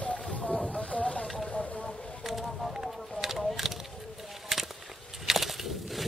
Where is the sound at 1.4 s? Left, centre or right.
Left.